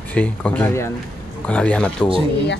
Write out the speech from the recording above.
Sí, ¿con quién? La Diana. Con la Diana tuvo. Sí.